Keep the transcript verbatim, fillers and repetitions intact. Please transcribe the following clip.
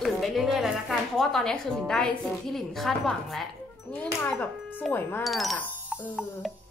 อื่นไปเรื่อยๆเลยละกัน เพราะว่าตอนนี้คือหลินได้สิ่งที่หลินคาดหวังแล้ว นี่ลายแบบสวยมากอะเออ